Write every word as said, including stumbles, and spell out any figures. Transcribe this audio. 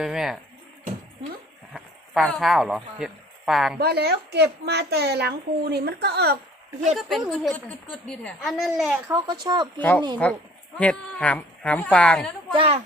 ไหมแม่ ฟางข้าวเหรอเห็ดฟาง บ่แล้วเก็บมาแต่หลังภูนี่มันก็ออกเห็ด ก็เป็น พึ่งเห็ด กึดกึดกึดดีแท้ อันนั้นแหละเขาก็ชอบกินนี่ลูก เห็ดหามหามฟาง จ้า